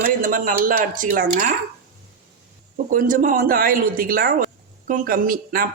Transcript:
இந்த மாதிரி நல்லா அடிச்சிக்கலாங்க. இப்போ கொஞ்சமாக வந்து ஆயில் ஊற்றிக்கலாம். கம்மி. நான்.